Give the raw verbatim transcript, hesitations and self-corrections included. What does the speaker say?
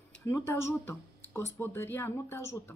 Nu te ajută. Gospodăria nu te ajută.